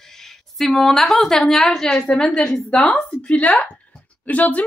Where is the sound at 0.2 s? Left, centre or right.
Centre.